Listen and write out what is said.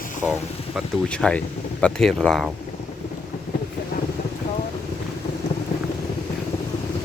ของประตูชัยประเทศลาว สลับซับซ้อน.